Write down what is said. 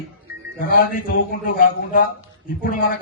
గరాన్ని తవ్వుకుంటూ కాకుండా ఇప్పుడు మనకు.